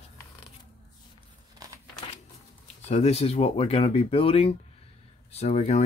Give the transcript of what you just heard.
So this is what we're going to be building. So we're going